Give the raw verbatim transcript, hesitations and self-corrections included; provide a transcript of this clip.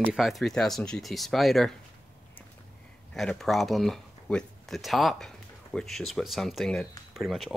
Ninety-five three thousand G T Spider had a problem with the top, which is what something that pretty much